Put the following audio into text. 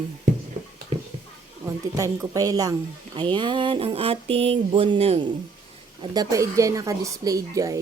Onti time ko pa lang. Ayan ang ating buneng. Adda pa idiay naka-display idiay.